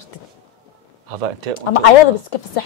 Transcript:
Haba intee? Ama ayadaba iska fasax.